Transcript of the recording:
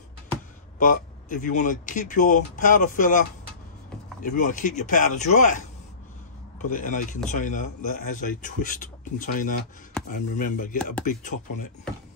But if you want to keep your powder filler, if you want to keep your powder dry, put it in a container that has a twist container, and remember, get a big top on it.